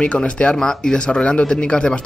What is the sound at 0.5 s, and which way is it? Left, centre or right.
Speech, centre.